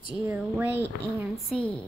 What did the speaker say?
You wait and see.